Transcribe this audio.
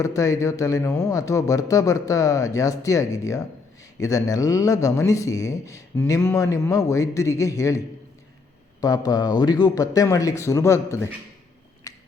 ಬರ್ತಾ ಇದೆಯೋ ತಲೆನೋವು ಅಥವಾ ಬರ್ತಾ ಬರ್ತಾ ಜಾಸ್ತಿ ಆಗಿದೆಯಾ, ಇದನ್ನೆಲ್ಲ ಗಮನಿಸಿ ನಿಮ್ಮ ನಿಮ್ಮ ವೈದ್ಯರಿಗೆ ಹೇಳಿ. ಪಾಪ ಅವರಿಗೂ ಪತ್ತೆ ಮಾಡಲಿಕ್ಕೆ ಸುಲಭ ಆಗ್ತದೆ.